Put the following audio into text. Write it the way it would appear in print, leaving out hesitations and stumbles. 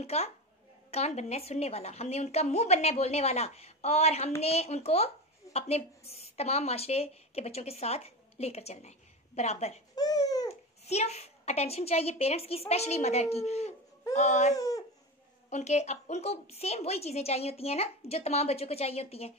उनका कान बनना है सुनने वाला, हमने उनका मुंह बनना है बोलने वाला, और हमने उनको अपने तमाम माशरे के बच्चों के साथ लेकर चलना है बराबर। सिर्फ अटेंशन चाहिए पेरेंट्स की, स्पेशली मदर की, और उनको सेम वही चीज़ें चाहिए होती हैं ना जो तमाम बच्चों को चाहिए होती हैं।